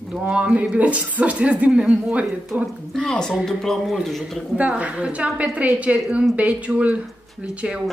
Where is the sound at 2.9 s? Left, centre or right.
Centre.